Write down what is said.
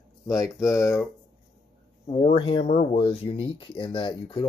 Like, the Warhammer was unique in that you could